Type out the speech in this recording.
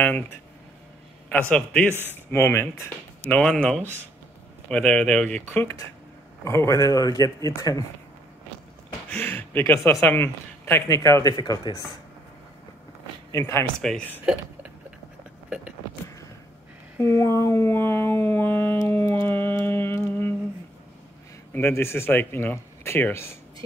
And as of this moment, no one knows whether they will get cooked or whether they will get eaten because of some technical difficulties in time space. And then this is like, tears.